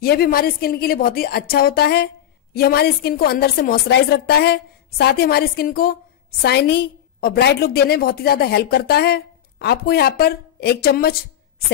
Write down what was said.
ये भी हमारी स्किन के लिए बहुत ही अच्छा होता है। ये हमारी स्किन को अंदर से मॉइस्चराइज रखता है, साथ ही हमारी स्किन को शाइनी और ब्राइट लुक देने में बहुत ही ज्यादा हेल्प करता है। आपको यहाँ पर 1 चम्मच।